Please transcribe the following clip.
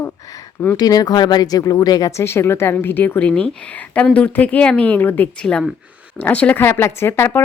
টিনের ঘর বাড়ি যেগুলো উড়ে গেছে সেগুলোতে আমি ভিডিও করিনি, তা আমি দূর থেকে আমি এগুলো দেখছিলাম, আসলে খারাপ লাগছে। তারপর।